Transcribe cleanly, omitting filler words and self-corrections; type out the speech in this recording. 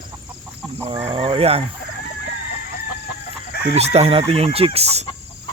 Oh, yan. Bibisitahin natin yung chicks.